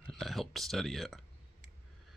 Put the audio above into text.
And that helped steady it.